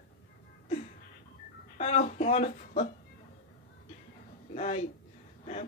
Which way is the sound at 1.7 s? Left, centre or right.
Left.